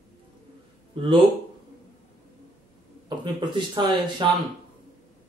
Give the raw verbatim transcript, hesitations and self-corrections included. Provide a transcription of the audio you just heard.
लोग अपनी प्रतिष्ठा या शान।